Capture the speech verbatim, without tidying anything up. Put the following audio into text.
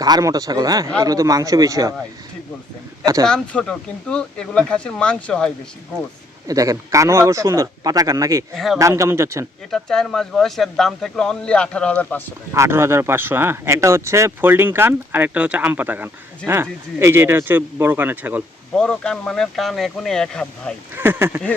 ঘাড় মোটা ছাগল, হ্যাঁ, এগুলো তো মাংস বেশি হয়। ভাই, ঠিক বলছেন। আচ্ছা। কান ছোট কিন্তু এগুলা খাসির মাংস হয় বেশি, গোস। এই দেখেন কানও আবার সুন্দর, পাতা কান নাকি? হ্যাঁ। দাম কেমন চাচ্ছেন? এটা চার মাস বয়স, এর দাম থাকলো অনলি আঠারো হাজার পাঁচশো টাকা। আঠারো হাজার পাঁচশো। হ্যাঁ, একটা হচ্ছে ফোল্ডিং কান আর একটা হচ্ছে আম পাতা কান। হ্যাঁ, জি, জি, জি, এই যে এটা হচ্ছে বড় কানের ছাগল। বড় কান মানে কান এখনই এক হাত ভাই।